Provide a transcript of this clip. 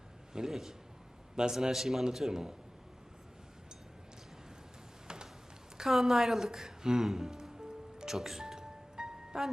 Melek, ben sana her şeyimi anlatıyorum ama. Kaan'la ayrıldık. Çok üzüldüm. Ben